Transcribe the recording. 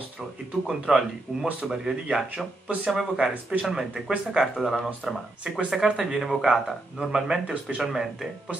E tu controlli un mostro barriera di ghiaccio, possiamo evocare specialmente questa carta dalla nostra mano. Se questa carta viene evocata normalmente o specialmente, possiamo